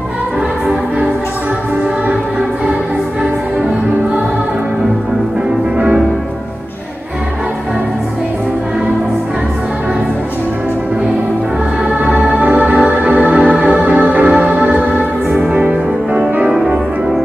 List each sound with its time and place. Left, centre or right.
12.1 s music: right
14.2 s music: centre
14.5 s music: right
16.4 s music: centre